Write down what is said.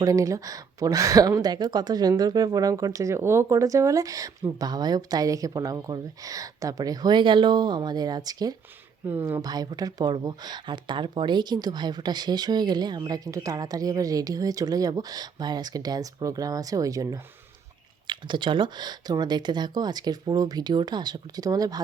করে নিল প্রণাম। দেখো কত সুন্দর করে প্রণাম করছে, যে ও করেছে বলে বাবাইও তাই দেখে প্রণাম করবে। তারপরে হয়ে গেল আমাদের আজকের ভাইফোঁটার পর্ব। আর তারপরেই কিন্তু ভাইফোঁটা শেষ হয়ে গেলে আমরা কিন্তু তাড়াতাড়ি আবার রেডি হয়ে চলে যাব, ভাইয়ের আজকে ড্যান্স প্রোগ্রাম আছে ওই জন্য। তো চলো তোমরা দেখতে থাকো আজকের পুরো ভিডিওটা, আশা করছি তোমাদের ভালো।